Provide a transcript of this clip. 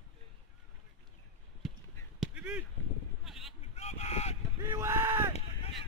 Piłę!